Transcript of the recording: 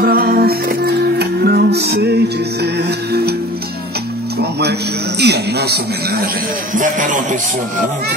Não sei dizer como é. E a nossa homenagem vai para uma pessoa muito